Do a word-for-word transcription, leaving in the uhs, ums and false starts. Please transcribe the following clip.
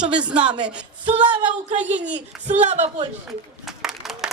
Що ви з нами. Слава Україні! Слава Польщі!